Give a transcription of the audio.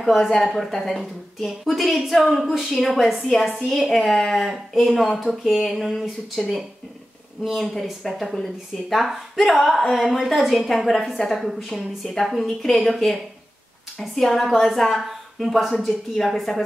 Cose alla portata di tutti. Utilizzo un cuscino qualsiasi e noto che non mi succede niente rispetto a quello di seta, però molta gente è ancora fissata col cuscino di seta, quindi credo che sia una cosa un po' soggettiva questa cosa.